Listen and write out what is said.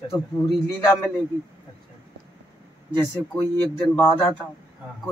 तो पूरी लीला मिलेगी। अच्छा। जैसे कोई एक दिन बाद आता, हाँ।